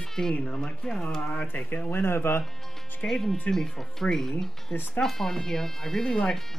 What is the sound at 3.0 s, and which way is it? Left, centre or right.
Speech, centre.